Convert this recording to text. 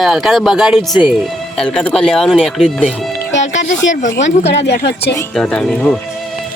હલકા તો બગાડ્યું જ છે, હલકા તો કોઈ લેવાનું નીકળ્યું જ નહીં. હલકા તો શેર ભગવાન શું કરવા બેઠો જ છે. તો તાણી હું.